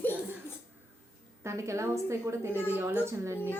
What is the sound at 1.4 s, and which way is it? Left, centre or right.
Speech, right.